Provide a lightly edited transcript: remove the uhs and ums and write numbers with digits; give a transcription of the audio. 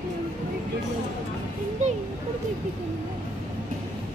Hindi,